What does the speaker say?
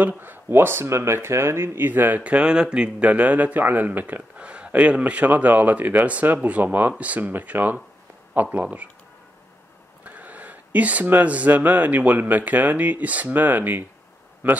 Vəsmə məkanin izə kənət lid-dəlaləti aləl məkan. Əgər məkana dəlalət edərsə, bu zaman isim məkan adlanır. İsməz zəmani vəl məkani ismani.